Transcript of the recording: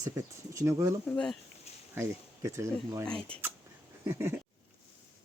Sepet içine koyalım. Ver. Haydi götürelim muayeneye. Haydi.